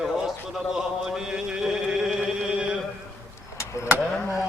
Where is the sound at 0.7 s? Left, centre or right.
Centre.